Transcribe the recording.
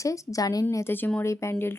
জানেন নেতাজি মোড় এই প্যান্ডেল।